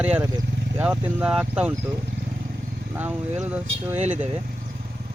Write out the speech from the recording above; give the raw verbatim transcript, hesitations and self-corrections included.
ಪರಿಹಾರ ಬೇಕು. ಯಾವತ್ತಿಂದ ಆಗ್ತಾ ಉಂಟು, ನಾವು ಹೇಳುವುದಷ್ಟು ಹೇಳಿದ್ದೇವೆ.